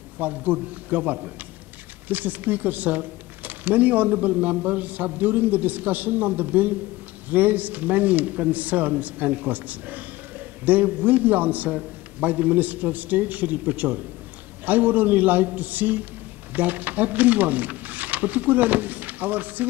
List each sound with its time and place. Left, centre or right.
0.2 s speech: right